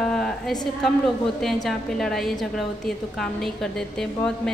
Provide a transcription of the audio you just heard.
ऐसे कम लोग होते हैं जहाँ पे लड़ाई झगड़ा होती है तो काम नहीं कर देते। बहुत।